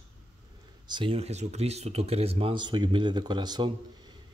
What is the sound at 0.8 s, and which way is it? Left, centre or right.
Speech, centre.